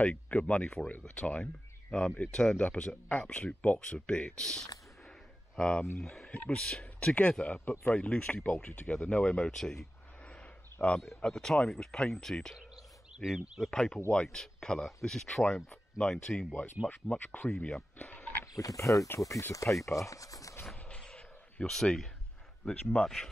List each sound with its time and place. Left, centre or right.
0.0 s speech: centre
10.2 s a sound: centre
11.1 s speech: centre
18.4 s speech: left
20.7 s a sound: centre
22.7 s speech: centre